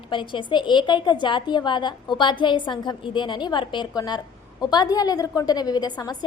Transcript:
పనిచేసే ఏకైక జాతీయవాద ఉపాధ్యాయ సంఘం ఇదేనని వారు పేర్కొన్నారు. ఉపాధ్యాయులు ఎదుర్కొంటున్న వివిధ సమస్యల.